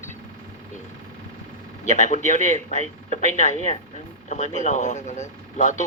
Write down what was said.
อย่าไปคนเดียวดิไปจะไปไหนอ่ะทำไมไม่รอ ไปก่อนเลย รอตู้